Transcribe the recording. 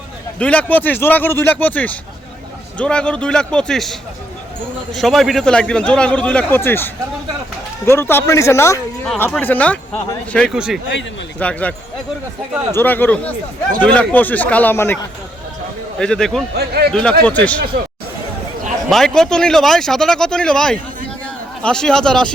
2 লাখ 25, জোড়া গরু 2 লাখ 25, জোড়া গরু 2 লাখ 25। সবাই ভিডিওতে লাইক দিবেন। জোড়া গরু 2 লাখ 25। গরু তো আপনি নিছেন না? আপনি নিছেন না? সেই খুশি। যাক যাক, জোড়া গরু 2 লাখ 25, কালা মানিক। এই যে দেখুন, 2 লাখ 25। ভাই কত নিল ভাই? সাদাটা কত নিল ভাই? 80,000, 80।